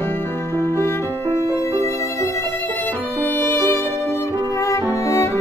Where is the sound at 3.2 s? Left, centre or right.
Left.